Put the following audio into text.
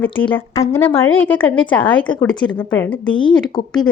പറ്റിയില്ല. അങ്ങനെ മഴയൊക്കെ കണ്ട് ചായയൊക്കെ കുടിച്ചിരുന്നപ്പോഴാണ് ദേ ഒരു കുപ്പി.